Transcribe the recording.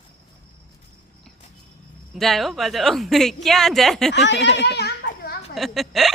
જાય હો પાછો, ક્યાં જાય? આમ બાજુ, આમ બાજુ.